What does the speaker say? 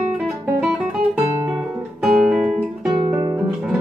(no speech)